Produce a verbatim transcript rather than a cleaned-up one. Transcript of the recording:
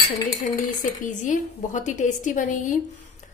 ठंडी ठंडी इसे पीजिए, बहुत ही टेस्टी बनेगी।